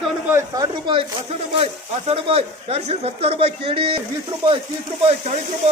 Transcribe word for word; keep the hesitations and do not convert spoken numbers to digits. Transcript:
रुपये, साठ रुपये, पासष्ट रुपये, पासष्ट रुपये, चारशे सत्तर रुपये केडी, वीस रुपये, तीस रुपये, चाळीस रुपये.